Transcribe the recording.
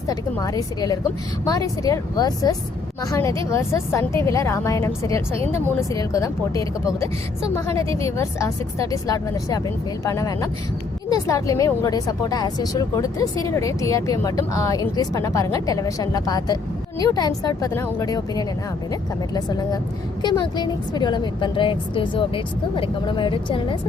30க்கு மாரி சீரியல் இருக்கும். மாரி serial versus Mahanadi versus Sun டிவியில் ராமாயணம் சீரியல். ஸோ இந்த மூணு சீரியலுக்கு தான் போட்டி இருக்க போகுது. So Mahanadi viewers 6:30 slot வந்துருச்சு அப்படின்னு ஃபீல் பண்ண வேண்டாம். இந்த ஸ்லாட்லையுமே உங்களுடைய சப்போர்ட்டை ஆஸ் யூஷுவல் கொடுத்து சீரியலுடைய டிஆர்பியை மட்டும் இன்க்ரீஸ் பண்ண பாருங்க டெலிவிஷனில் பார்த்து. New time slot பார்த்தீங்கன்னா உங்களுடைய ஒப்பீனியன் என்ன அப்படின்னு கமெண்ட்ல சொல்லுங்க. ஓகே மக்களே, நெக்ஸ்ட் வீடியோவில் மீட் பண்ணுற எக்ஸ்க்ளூசிவ் அப்டேட்ஸ்க்கு மறக்காம நம்ம யூடியூப் சேனலை.